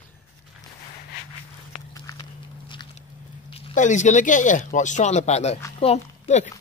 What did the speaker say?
Belly's going to get you. Right, straight on the back, look. Go on, look.